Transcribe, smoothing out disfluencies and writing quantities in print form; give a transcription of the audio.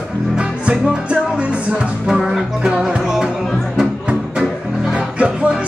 Say motel is not far gone. Got one.